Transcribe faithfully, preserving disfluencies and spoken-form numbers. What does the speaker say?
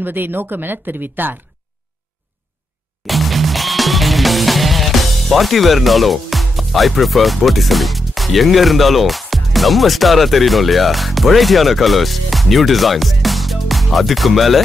என்பதே நோக்கம் என தெரிவித்தார். Party வேர்னாலும் I prefer Botticelli. எங்க இருந்தாலும் நம்ம ஸ்டாரா தெரியணும் இல்லையா? வெரைட்டியான colours, new designs, அதுக்கு மேல.